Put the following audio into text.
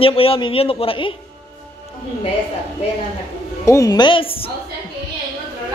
¿Tiempo lleva viviendo por aquí? Un mes apenas. Un mes. O sea que vive en otro lado.